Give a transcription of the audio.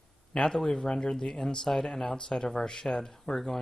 Now that we've rendered the inside and outside of our shed, we're going